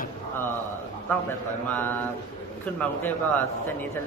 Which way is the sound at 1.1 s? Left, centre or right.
Centre.